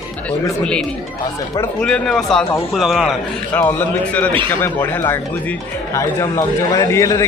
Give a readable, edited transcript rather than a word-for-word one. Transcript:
ଫୁଲ ହେଇନି। ସେପଟେ ଫୁଲ ହେଇନି, ସବୁ ଫୁଲ ହବ କାରଣ ଅଲିମ୍ପିକ୍ସରେ ଦେଖିବା ପାଇଁ ବଢ଼ିଆ ଲାଗୁଛି। High jump, long jump ମାନେ ରିଏଲରେ।